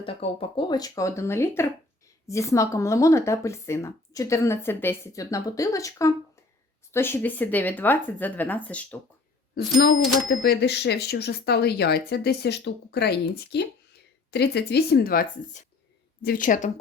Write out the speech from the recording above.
Така упаковочка 1 літр зі смаком лимона та апельсина. 14,10 одна бутилочка, 169,20 за 12 штук. Знову в АТБ дешевші вже стали яйця, 10 штук українські, 38,20. Дівчатам.